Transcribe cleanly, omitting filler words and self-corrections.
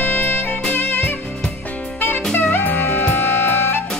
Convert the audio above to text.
(no speech)